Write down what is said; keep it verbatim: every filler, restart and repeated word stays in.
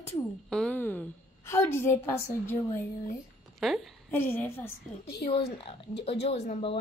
Two. Mm. How did I pass Ojo, by the way? Huh? How did I pass Ojo? He was Ojo was number one.